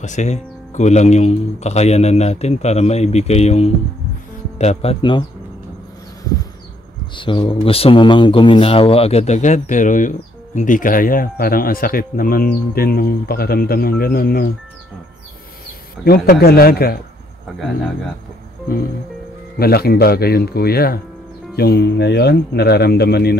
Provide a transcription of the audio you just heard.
Kasi kulang yung kakayanan natin para maibigay yung dapat, no? So, gusto mo mang guminawa agad-agad pero hindi kaya. Parang ang sakit naman din ng pakiramdam ng gano'n, no? Yung pag-alaga. Pag-aalaga po. Malaking bagay yun, kuya. Yung ngayon, nararamdaman ni